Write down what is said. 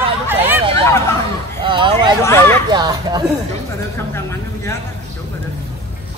Chuẩn bị hết rồi. Chuẩn là được, không cần mạnh gì hết. Chuẩn là được.